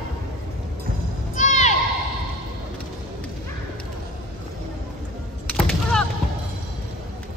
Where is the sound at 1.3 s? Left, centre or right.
Left.